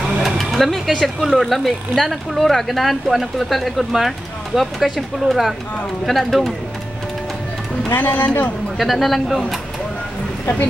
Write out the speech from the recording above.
Lami kay siya kolor, lami. Ina ng kolora, ganahan ko anang kolor tal good mar. Gwapo kay siyang kolora. Kana dong. Nana lang dong. Kana na lang dong. Tapi.